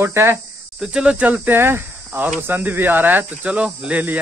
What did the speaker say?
है। तो चलो चलते हैं, और वो संधि भी आ रहा है, तो चलो ले लिया।